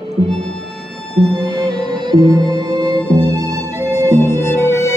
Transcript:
(no speech)